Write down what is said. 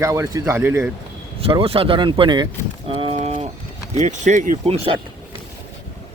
यावर्षी झालेले आहेत. सर्वसाधारणपणे 159.